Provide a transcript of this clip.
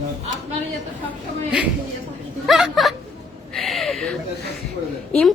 আপনার ইয়ে তো সবসময়।